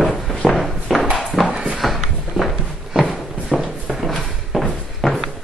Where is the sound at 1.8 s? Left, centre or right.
Centre.